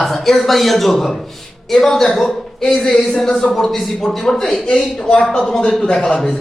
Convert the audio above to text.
আচ্ছা, এস বা ইএস যোগ হবে। এবার দেখো, এই যে এই সেন্টেন্সটা পড়তেছি, পড়তে পড়তে এই ওয়ার্ডটা তোমাদের একটু দেখা লাগবে।